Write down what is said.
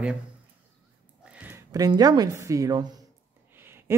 Prendiamo il filo.